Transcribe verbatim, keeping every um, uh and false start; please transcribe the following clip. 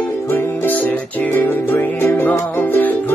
Dreams that you dream of.